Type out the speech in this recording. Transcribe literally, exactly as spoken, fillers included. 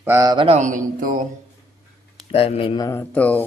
Và bắt đầu mình tô. Đây mình tô.